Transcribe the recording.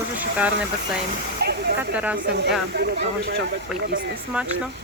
Дуже шикарний басейн. Така тераса для того, щоб поїсти смачно.